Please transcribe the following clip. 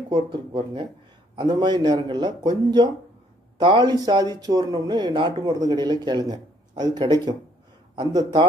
கோர்த்துருக்கு பாருங்க. அந்த மாதிரி நேரங்களில் கொஞ்சம் தாலி சாதி சூர்ணம்னு நாட்டு மருந்து கடையில் கேளுங்க, அது கிடைக்கும். அந்த.